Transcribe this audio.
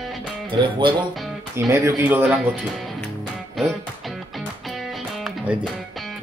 Tres huevos y medio kilo de langostino. ¿Eh? Ahí tiene.